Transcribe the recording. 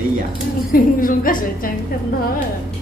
Dùng cái sự chẳng thêm đó.